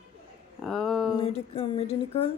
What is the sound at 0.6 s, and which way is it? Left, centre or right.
Speech, centre.